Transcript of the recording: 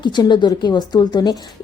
కిచెన్లో దొరికే వస్తువులతోనే.